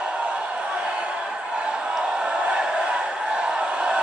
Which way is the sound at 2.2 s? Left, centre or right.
Centre.